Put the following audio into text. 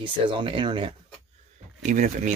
He says on the internet. Even if it means